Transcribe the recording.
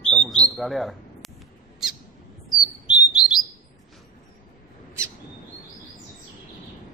Tamo junto, galera.